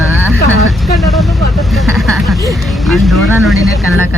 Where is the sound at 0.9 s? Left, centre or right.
Centre.